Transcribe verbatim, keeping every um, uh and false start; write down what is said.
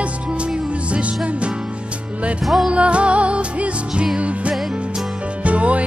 Musician, let all of his children join.